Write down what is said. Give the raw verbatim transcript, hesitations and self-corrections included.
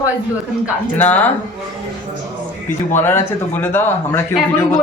এখন গান। না, কিছু বলার আছে তো বলে দাও, আমরা কেউ ভিডিও।